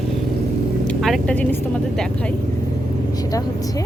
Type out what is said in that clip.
আরেকটা জিনিস তোমাদের দেখাই, সেটা হচ্ছে।